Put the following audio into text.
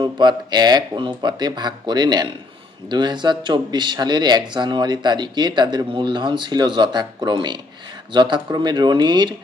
1 অনুপাতে ভাগ করে নেন। 2024 সালের 1 জানুয়ারি তারিখে তাদের মূলধন ছিল যথাক্রমে রনির।